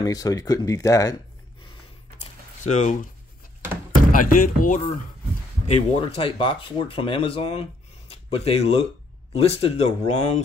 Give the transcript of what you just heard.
So you couldn't beat that. So I did order a watertight box for it from Amazon, but they listed the wrong